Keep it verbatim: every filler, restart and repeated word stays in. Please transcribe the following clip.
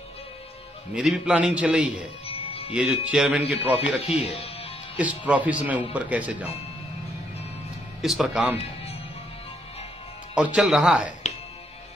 मेरी भी प्लानिंग चल रही है, ये जो चेयरमैन की ट्रॉफी रखी है, इस ट्रॉफी से मैं ऊपर कैसे जाऊं, इस पर काम है और चल रहा है।